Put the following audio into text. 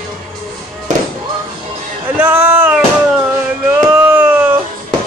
Hello! Hello!